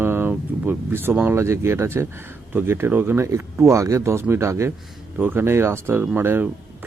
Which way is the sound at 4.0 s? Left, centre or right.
Right.